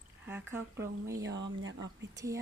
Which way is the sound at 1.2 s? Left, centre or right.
Right.